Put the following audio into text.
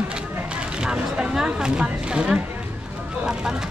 6,5, 8,5, 8.